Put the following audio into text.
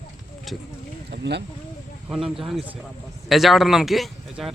ঠিক। আপনার নাম? আমার নাম জাহাঙ্গীর শেখ। এই জায়গাটার নাম কি? এই জায়গাটা।